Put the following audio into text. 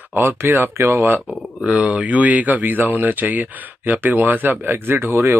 और फिर आपके पास यूएई का वीज़ा होना चाहिए, या फिर वहाँ से आप एग्जिट हो रहे हो।